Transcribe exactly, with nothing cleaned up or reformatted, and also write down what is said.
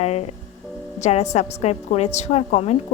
যারা সাবস্ক্রাইব করেছো আর কমেন্ট।